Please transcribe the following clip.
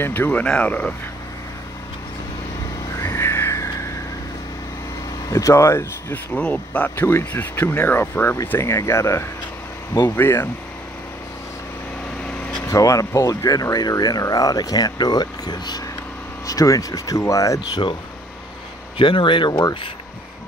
Into and out of. It's always just a little, about 2 inches too narrow for everything I gotta move in. If I want to pull a generator in or out, I can't do it because it's 2 inches too wide. So generator works.